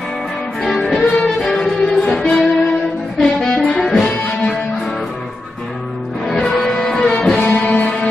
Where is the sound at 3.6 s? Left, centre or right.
Centre.